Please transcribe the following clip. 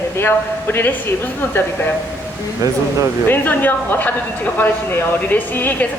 있는데요. 우리 레시 무슨 손잡이일까요? 왼손잡이요. 왼손이요? 다들 눈치가 빠르시네요. 우리 레시 계속.